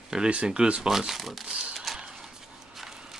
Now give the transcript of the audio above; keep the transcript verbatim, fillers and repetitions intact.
Releasing goosebumps, but.